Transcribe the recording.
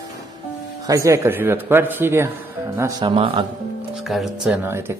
Хозяйка живет в квартире, она сама скажет цену этой.